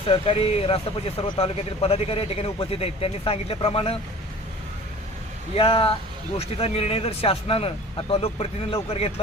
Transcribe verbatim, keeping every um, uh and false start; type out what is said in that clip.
सहकारी रासपचे सर्व तालुक्यातील पदाधिकारी या ठिकाणी उपस्थित आहेत. त्यांनी सांगितल्याप्रमाणे या गोष्टीचा निर्णय जर शासनानं अथवा लोकप्रतिनिधी लवकर घेतला.